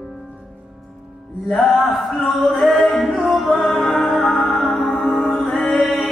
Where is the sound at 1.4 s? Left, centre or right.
Centre.